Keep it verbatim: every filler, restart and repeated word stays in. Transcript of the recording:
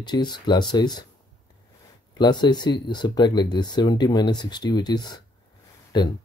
H is class size. Class size, see, subtract like this, seventy minus sixty, which is ten.